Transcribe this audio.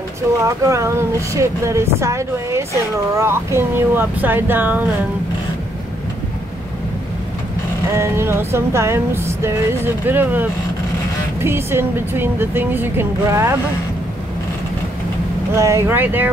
To walk around on a ship that is sideways and rocking you upside down, and you know, sometimes there is a bit of a piece in between the things you can grab. Like right there.